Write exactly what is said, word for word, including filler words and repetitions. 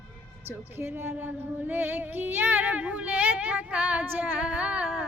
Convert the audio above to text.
চোখের আড়াল হলে কি আর ভুলে থাকা যায়?